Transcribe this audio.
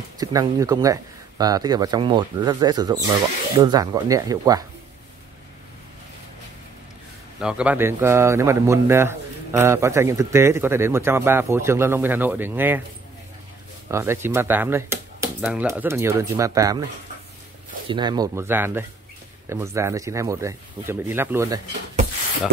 Chức năng như công nghệ và tích hợp vào trong một, rất dễ sử dụng và gọn, đơn giản, gọn nhẹ, hiệu quả. Đó, các bác đến nếu mà muốn có trải nghiệm thực tế thì có thể đến 133 phố Trường Lâm, Long Biên, Hà Nội để nghe. Đó, đây 938 đây, đang lợ rất là nhiều đơn 938 này. 921 một dàn đây. Đây một dàn đây, 921 đây, cũng chuẩn bị đi lắp luôn đây. Đó.